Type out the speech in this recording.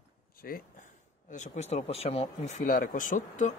Sì. Adesso questo lo possiamo infilare qua sotto.